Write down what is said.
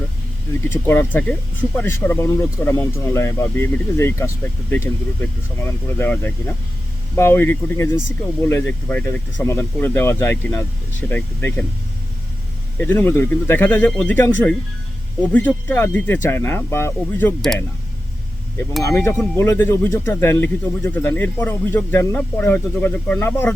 যদি কিছু করার থাকে সুপারিশ করা বা অনুরোধ করা মন্ত্রণালয়ে বা বিএমইটিতে যে এই কাজটা একটু দেখেন, দ্রুত একটু সমাধান করে দেওয়া যায় কিনা, বা ওই রিক্রুটিং এজেন্সিকেও বলে যে একটু ভাইটা একটু সমাধান করে দেওয়া যায় কিনা সেটা একটু দেখেন, এই জন্য বলতে পারি। কিন্তু দেখা যায় যে অধিকাংশই অভিযোগটা দিতে চায় না বা অভিযোগ দেয় না। এবং আমি যখন বলে দিই যে অভিযোগটা দেন, লিখিত অভিযোগটা দেন, এরপরে অভিযোগ দেন না, পরে হয়তো যোগাযোগ করেন না, আবার।